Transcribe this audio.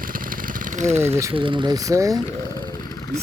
এই যে সুজন উঠাইছে।